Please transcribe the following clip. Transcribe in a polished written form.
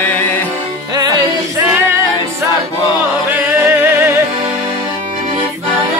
E senza cuore. Mi farà.